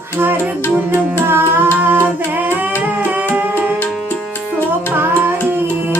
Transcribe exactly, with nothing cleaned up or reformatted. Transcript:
हर गुण गावै सो पाई।